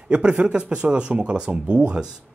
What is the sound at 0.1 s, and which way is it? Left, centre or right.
Speech, right.